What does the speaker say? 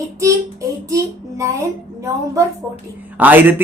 1889 November 14.